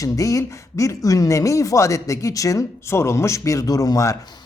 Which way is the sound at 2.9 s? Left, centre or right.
Left.